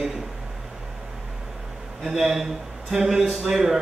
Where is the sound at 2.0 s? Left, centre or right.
Centre.